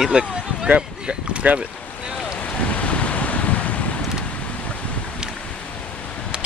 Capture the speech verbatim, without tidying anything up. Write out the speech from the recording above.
Look, grab, grab, grab it.